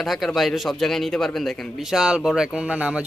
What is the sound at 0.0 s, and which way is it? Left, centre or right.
A man's voice, centre.